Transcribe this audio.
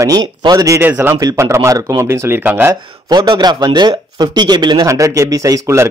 பண்ணி further details எல்லாம் fill பண்ற மாதிரி இருக்கும் அப்படின்னு சொல்லியிருக்காங்க. போட்டோகிராஃப் வந்து 50 KB இருந்து 100 KB சைஸ்க்குள்ள.